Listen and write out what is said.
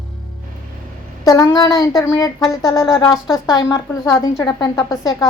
Telangana intermediate ఫలితాలలో రాష్ట్ర స్థాయి మార్కులు సాధించడంపై తపస్య.